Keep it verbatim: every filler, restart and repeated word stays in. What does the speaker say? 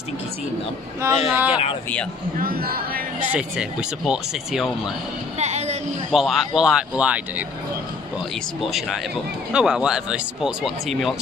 Stinky team, man. Yeah, No, I'm not. Get out of here. No, I'm not. We're better, City. We support City only. Better than. Well, I, well, I, well, I do. But he supports United. But oh well, whatever. He supports what team he wants.